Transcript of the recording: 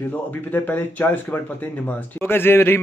लो अभी पीते पहले चाय, उसके बाद पढ़ते हैं नमाज। ठीक है, ये रही।